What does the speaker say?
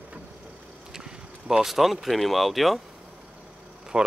Boston Premium Audio.